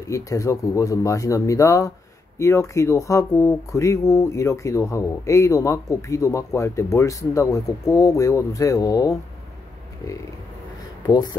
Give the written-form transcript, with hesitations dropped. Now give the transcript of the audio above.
It에서 그것은 맛이 납니다. 이렇기도 하고 그리고 이렇기도 하고 A도 맞고 B도 맞고 할 때 뭘 쓴다고 했고 꼭 외워두세요. 오케이. Both.